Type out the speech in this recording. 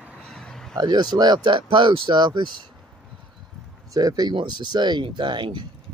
I just left that post office. See if he wants to say anything.